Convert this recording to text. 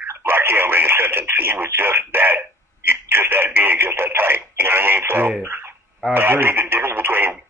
Rakim in a sentence. He was just that big, just that tight. You know what I mean? So yeah, I agree. I think the difference between